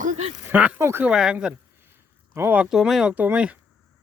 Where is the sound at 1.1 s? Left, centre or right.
Centre.